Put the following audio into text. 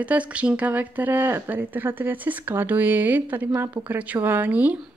To je skřínka, ve které tady tyhle ty věci skladuji. Tady má pokračování.